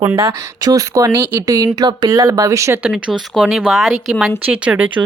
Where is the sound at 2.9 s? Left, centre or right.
Centre.